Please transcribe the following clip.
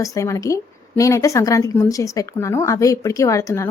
వస్తాయి మనకి. నేనైతే సంక్రాంతికి ముందు చేసి పెట్టుకున్నాను, అవే ఇప్పటికీ వాడుతున్నాను.